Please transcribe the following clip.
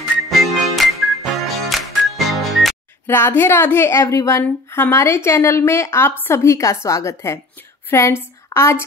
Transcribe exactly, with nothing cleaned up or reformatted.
Radhe Radhe everyone, हमारे channel में आप सभी का स्वागत है। फ्रेंड्स, आज।